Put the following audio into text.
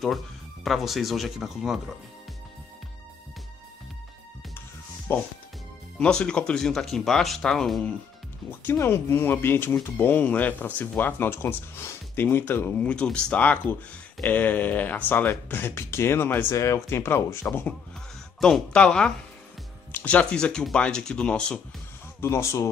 Para vocês hoje aqui na Coluna Drone. Bom, nosso helicópterozinho tá aqui embaixo, tá? Aqui não é um ambiente muito bom, né, para você voar, afinal de contas tem muito obstáculo, a sala é pequena, mas é o que tem para hoje, tá bom? Então, tá lá, já fiz aqui o bind aqui do nosso.